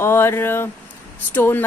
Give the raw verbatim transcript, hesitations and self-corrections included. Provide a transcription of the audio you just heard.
और स्टोन।